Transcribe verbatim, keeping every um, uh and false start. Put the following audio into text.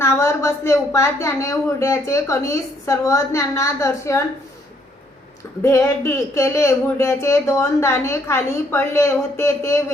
बसले. उपाध्यायाने हुरड्याचे कणीस सर्वज्ञांना दर्शन भेट केले. हुरड्याचे दोन दाणे खाली पडले होते. ते.